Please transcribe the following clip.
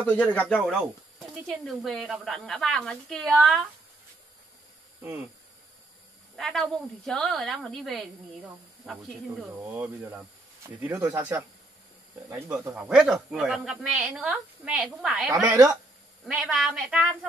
Tự nhiên lại gặp nhau ở đâu? Em đi trên đường về gặp đoạn ngã ba ngoài cái kia. Ừ. Đã đau bụng thì chớ rồi, đang mà đi về thì nghỉ rồi. Gặp chị trên đường. Rồi, bây giờ làm để tí nữa tôi sang xem. Đánh vợ tôi hỏng hết rồi. Người còn gặp mẹ nữa, mẹ cũng bảo em. Cả mẹ nữa. Mẹ vào mẹ can xong.